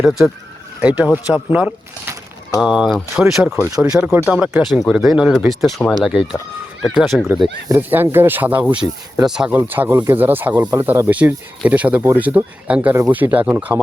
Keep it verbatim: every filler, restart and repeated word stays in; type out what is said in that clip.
এটা হচ্ছে এইটা হচ্ছে আপনার আহ, সরিষার খোল। সরিষার খোলটা আমরা ক্র্যাশিং করে দিই, নাহলে এটা ভিজতে সময় লাগে। এইটা এটা ক্র্যাশিং করে দেয়। এটা হচ্ছে অ্যাঙ্কারের সাদা ভুসি। এটা ছাগল ছাগলকে যারা ছাগল পালে তারা বেশি এটার সাথে পরিচিত। অ্যাঙ্কারের ভুসিটা এখন খামার।